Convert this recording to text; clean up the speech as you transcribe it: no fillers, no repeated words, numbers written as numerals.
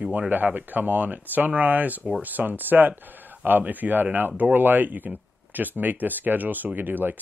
You wanted to have it come on at sunrise or sunset. If you had an outdoor light, you can just make this schedule so we could do like